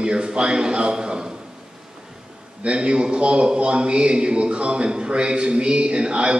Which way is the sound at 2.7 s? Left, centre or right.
Right.